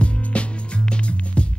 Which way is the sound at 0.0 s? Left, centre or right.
Left.